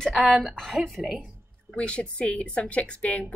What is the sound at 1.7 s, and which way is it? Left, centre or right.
A woman's voice, left.